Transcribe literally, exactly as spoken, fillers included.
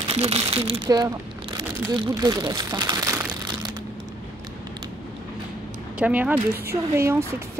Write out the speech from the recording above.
Le distributeur de boules de graisse. Caméra de surveillance extérieure.